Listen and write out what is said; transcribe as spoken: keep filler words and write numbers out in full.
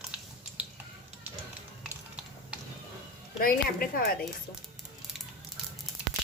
રઈને આપણે થવા દઈશું.